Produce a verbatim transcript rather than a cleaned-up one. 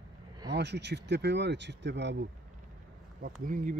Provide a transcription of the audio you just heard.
Aa şu çift tepe var ya, çift tepe abi bu. Bak bunun gibi.